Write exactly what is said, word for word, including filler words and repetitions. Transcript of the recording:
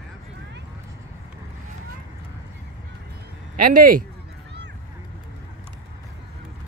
Andy.